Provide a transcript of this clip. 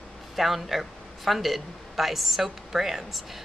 Found or funded by soap brands.